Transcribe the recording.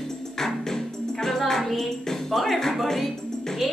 Come along, Lee. Bye, everybody.